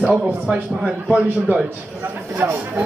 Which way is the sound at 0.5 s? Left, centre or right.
Centre.